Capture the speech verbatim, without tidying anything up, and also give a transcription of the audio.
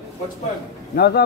पचपन। नौ सौ।